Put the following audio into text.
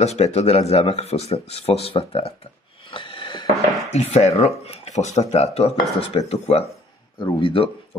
L'aspetto della Zamac fosfatata. Il ferro fosfatato ha questo aspetto qua, ruvido.